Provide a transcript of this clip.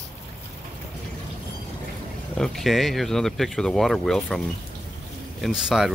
Okay, here's another picture of the water wheel from inside.